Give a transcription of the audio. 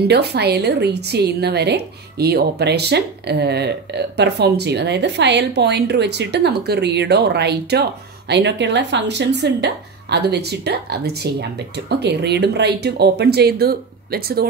End of file reach ചെയ്യുന്നവരെ ഈ operation perform ചെയ്യും. അതായത് ഫയൽ പോയിന്റർ വെച്ചിട്ട് നമുക്ക് റീഡോ റൈറ്റോ അതിനൊക്കെയുള്ള ഫങ്ഷൻസ് ഉണ്ട്, അത് വെച്ചിട്ട് അത് ചെയ്യാൻ പറ്റും. ഓക്കെ, റീഡും റൈറ്റും ഓപ്പൺ ചെയ്ത് വെച്ചതുകൊണ്ട്.